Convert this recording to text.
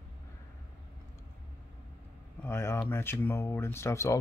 IR matching mode and stuff. So all